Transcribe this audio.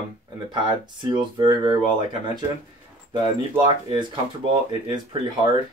And the pad seals very, very well, like I mentioned. The knee block is comfortable. It is pretty hard.